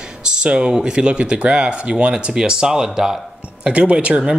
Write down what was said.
So if you look at the graph, you want it to be a solid dot. A good way to remember